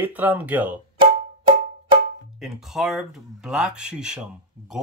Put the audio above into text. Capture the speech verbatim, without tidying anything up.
Ram Gill in carved black shisham, gold.